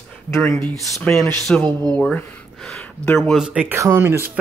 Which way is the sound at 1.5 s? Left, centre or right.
Centre.